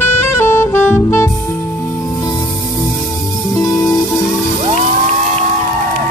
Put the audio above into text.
(no speech)